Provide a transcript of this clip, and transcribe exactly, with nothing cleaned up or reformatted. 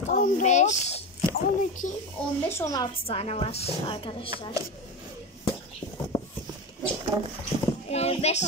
on beş, on iki, on beş, on altı tane var arkadaşlar. beş.